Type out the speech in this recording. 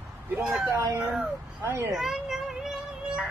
You don't like the iron? Iron.